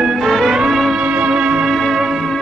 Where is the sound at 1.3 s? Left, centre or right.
Right.